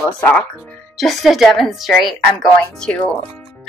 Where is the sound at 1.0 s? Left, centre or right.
Centre.